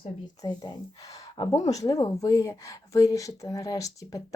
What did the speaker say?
Собі в цей день. Або, можливо, ви вирішите нарешті питання.